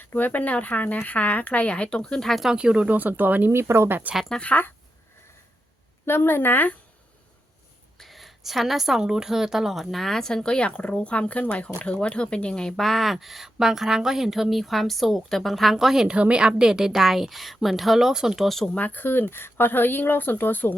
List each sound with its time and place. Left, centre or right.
0.0 s speech: left; by 2.4 s centre
2.6 s a woman's voice: right
2.9 s speech: right
3.5 s speech: right
4.4 s speech: left
6.1 s speech: left
7.9 s a woman's voice: centre
16.0 s a woman's voice: right
18.4 s a woman's voice: centre
18.8 s speech: left